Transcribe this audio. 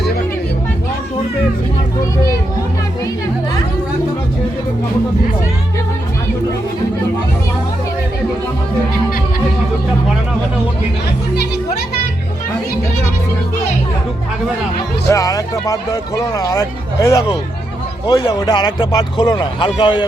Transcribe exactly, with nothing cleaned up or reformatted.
আর একটা পার্ট খোলো না, আর এক, এই দেখো, ওই দেখো, ওটা আর একটা পার্ট খোলো না, হালকা হয়ে যাবে।